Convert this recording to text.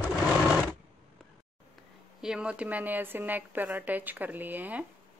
ये मोती मैंने ऐसे नेक पर अटैच कर लिए हैं।